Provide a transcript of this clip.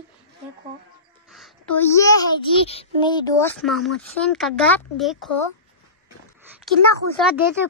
देखो तो ये है जी मेरी दोस्त महमूद हुसैन का घर। देखो कितना खूबसूरत। देखो।